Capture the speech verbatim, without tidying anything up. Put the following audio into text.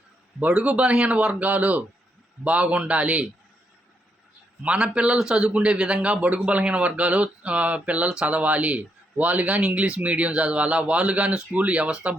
బడుగు బలహీన వర్గాలు బాగుండాలి. మన పిల్లలు చదువుకునే విధంగా బడుగు బలహీన వర్గాలు పిల్లలు చదవాలి. వాళ్ళు కానీ ఇంగ్లీష్ మీడియం చదవాలా, వాళ్ళు కానీ స్కూల్ వ్యవస్థ.